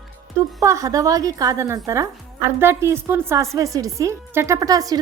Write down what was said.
ತುಪ್ಪ ಹದವಾಗಿ ಕಾದ ನಂತರ ಅರ್ಧ ಟೀ ಸ್ಪೂನ್ ಸಾಸಿವೆ ಸಿಡಿಸಿ ಚಟಪಟ.